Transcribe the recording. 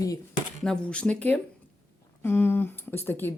Навушники. Ось такі.